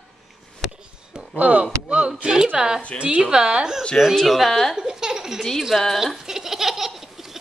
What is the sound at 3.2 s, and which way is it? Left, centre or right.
Speech, centre.